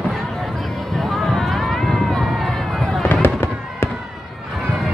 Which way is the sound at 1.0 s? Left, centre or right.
Centre.